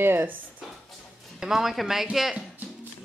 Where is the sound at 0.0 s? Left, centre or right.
Right.